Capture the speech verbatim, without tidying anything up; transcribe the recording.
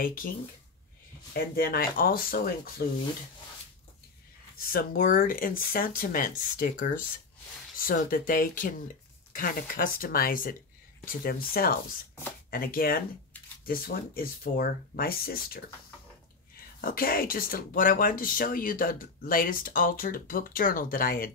Making. And then I also include some word and sentiment stickers so that they can kind of customize it to themselves. And again, this one is for my sister. Okay, just what I wanted to show you, the latest altered book journal that I had.